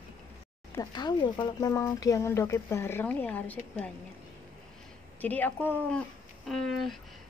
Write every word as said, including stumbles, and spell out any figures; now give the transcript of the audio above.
Nggak tahu ya, kalau memang dia ngendoke bareng ya harusnya banyak. Jadi aku hmm,